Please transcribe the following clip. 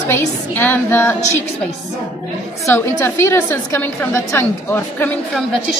Space and the cheek space. So interferences coming from the tongue or coming from the tissue.